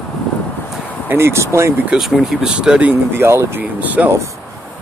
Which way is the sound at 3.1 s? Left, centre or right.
Right.